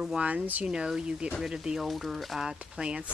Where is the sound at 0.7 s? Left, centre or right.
Centre.